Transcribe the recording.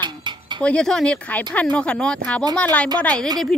พ่อใหญ่ทอนเฮ็ดขายพันธุ์เนาะค่ะเนาะ ถ้าบ่มาไล่บ่ได้เลยเด้พี่